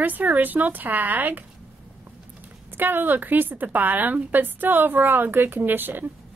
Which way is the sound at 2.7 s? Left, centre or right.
Right.